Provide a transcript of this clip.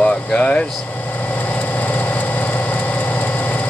Guys.